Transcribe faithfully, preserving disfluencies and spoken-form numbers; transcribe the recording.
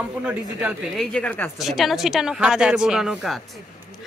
সম্পূর্ণ digital print. এই জায়গার কাজটা ছিটানো ছিটানো কাজ আছে, বোনানো কাজ।